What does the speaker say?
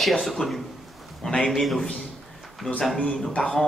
À ce connu. On a aimé nos vies, nos amis, nos parents.